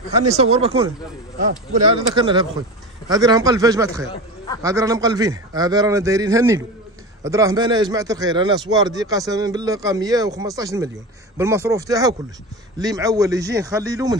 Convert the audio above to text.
خلني نصور بكون. قول هذا ذكرنا لها بخوي. هذه راها مقلفه يا جماعة الخير، هذه رانا مقلفينها، هذه رانا دايرينها النيلو. دراهم أنا يا جماعة الخير، أنا سواردي قسما بالله قام 115 مليون بالمصروف تاعها وكلش. اللي معول يجي نخلي له من.